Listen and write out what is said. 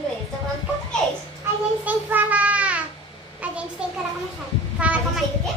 Inglês, tô falando português. A gente tem que falar. A gente tem que falar como fala. Fala como é.